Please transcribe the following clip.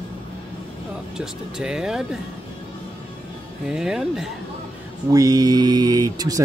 Up just a tad. And we 2